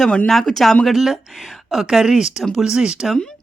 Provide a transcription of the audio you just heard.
నాకు చామగడ్డల కర్రీ ఇష్టం, పులుసు ఇష్టం.